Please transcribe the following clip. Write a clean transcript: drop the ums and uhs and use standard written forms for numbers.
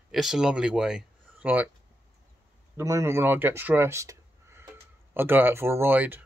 It's a lovely way. Like, the moment when I get stressed, I go out for a ride.